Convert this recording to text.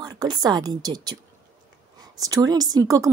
మార్కులు సాధించవచ్చు. స్టూడెంట్స్, ఇంకొక